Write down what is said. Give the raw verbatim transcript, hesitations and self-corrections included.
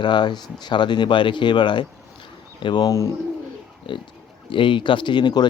এরা সারাদিনই বাইরে খেয়ে বেড়ায় এবং এই কাজটি যিনি করে।